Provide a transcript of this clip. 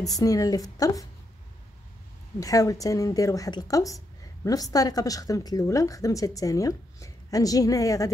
السنينه اللي في الطرف نحاول تاني ندير واحد القوس بنفس الطريقة باش خدمت الأولى نخدم حتى الثانية. غنجي هنايا غادي.